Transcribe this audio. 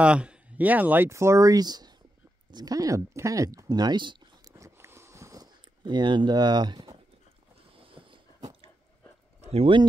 Yeah, light flurries. It's kind of nice. And the wind